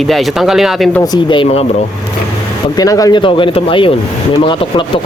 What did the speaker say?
So tanggalin natin tong CDI, mga bro. Pag tinanggal nyo to, ganito ayun. May mga tuklap-tuklap.